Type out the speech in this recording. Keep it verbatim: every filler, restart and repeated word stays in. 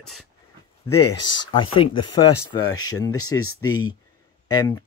This, I think the first version, this is the M.